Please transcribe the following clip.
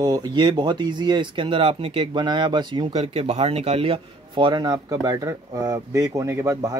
तो ये बहुत इजी है, इसके अंदर आपने केक बनाया, बस यूं करके बाहर निकाल लिया, फ़ौरन आपका बैटर बेक होने के बाद बाहर।